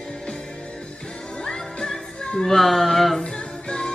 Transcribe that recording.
Wow.